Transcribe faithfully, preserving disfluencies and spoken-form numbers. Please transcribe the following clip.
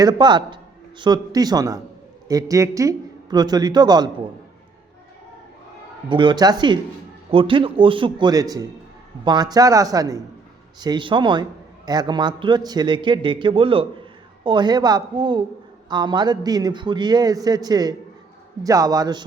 এর পাঠ সত্যি শোনা, এটি একটি প্রচলিত গল্প। বুড়ো চাষির কঠিন অসুখ করেছে, বাঁচার আশা নেই। সেই সময় একমাত্র ছেলেকে ডেকে বলল, ওহে বাপু, আমার দিন ফুরিয়ে এসেছে, যাওয়ার।